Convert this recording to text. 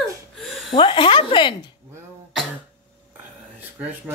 What happened? Well, I scratched my